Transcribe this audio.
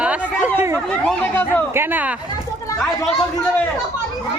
কেন?